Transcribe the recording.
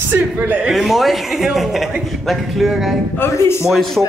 Superleuk. Vind je mooi? Heel mooi. Lekker kleurrijk. Ook die mooie sokken.